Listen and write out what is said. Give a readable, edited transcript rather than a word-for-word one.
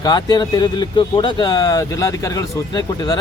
ಖಾತೆಯನ್ನು ತೆರೆಯಲಿಕ್ಕೂ ಕೂಡ ಜಿಲ್ಲಾಧಿಕಾರಿಗಳು ಸೂಚನೆ ಕೊಟ್ಟಿದ್ದಾರೆ.